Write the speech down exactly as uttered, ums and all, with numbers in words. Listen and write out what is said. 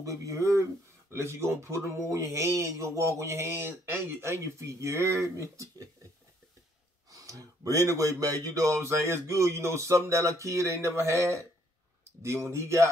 Baby, you heard me? Unless you gonna put them on your hands, you gonna walk on your hands and your, and your feet, you heard me? But anyway, man, you know what I'm saying? It's good, you know, something that a kid ain't never had. Then when he got